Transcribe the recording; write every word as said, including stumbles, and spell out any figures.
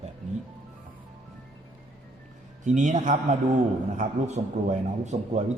แบบนี้ ทีนี้นะครับมาดูนะครับรูปทรงกรวยเนาะรูปทรงกรวยวิ